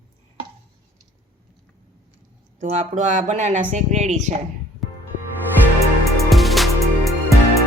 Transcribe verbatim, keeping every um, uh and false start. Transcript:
તો આપણો આ બનાના શેક રેડી છે.